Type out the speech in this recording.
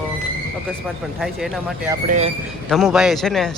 અકસ્માત પણ થાય છે. એના માટે આપણે ધમુભાઈએ છે ને.